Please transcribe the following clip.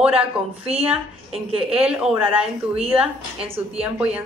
Ora, confía en que Él obrará en tu vida, en su tiempo y en